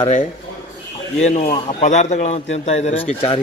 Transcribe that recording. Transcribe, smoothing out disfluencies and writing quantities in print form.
ಏನು ಆ ಪದಾರ್ಥಗಳನ್ನು ತಿಂತಾ ಇದ್ದಾರೆ. उसके चार।